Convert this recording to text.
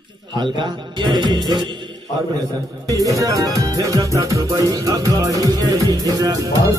हल्का और बढ़िया सर। भेजता दुबई अकही। बहुत।